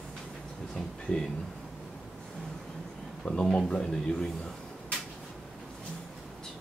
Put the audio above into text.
There's some pain, but no more blood in the urine.